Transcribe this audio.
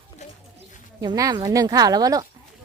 หยุ่มน้ำมันนึ่งข้าวแล้ววะลูก